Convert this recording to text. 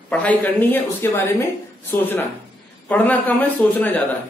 पढ़ाई करनी है, उसके बारे में सोचना है। पढ़ना कम है, सोचना ज्यादा है।